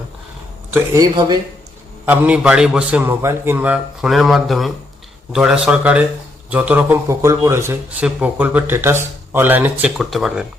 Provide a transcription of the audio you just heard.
তো এইভাবে আপনি বাড়ি বসে মোবাইল কিংবা ফোনের মাধ্যমে দুয়ারে সরকারের যত রকম প্রকল্প রয়েছে সেই প্রকল্পের স্ট্যাটাস অনলাইনে চেক করতে পারবেন।